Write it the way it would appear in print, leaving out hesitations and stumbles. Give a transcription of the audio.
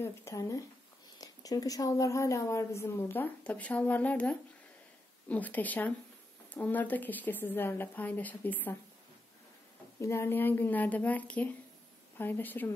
Bir tane. Çünkü şalvar hala var bizim burada. Tabii şalvarlar da muhteşem. Onları da keşke sizlerle paylaşabilsem. İlerleyen günlerde belki paylaşırım.